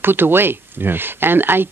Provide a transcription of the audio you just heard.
Put away. Yes. And I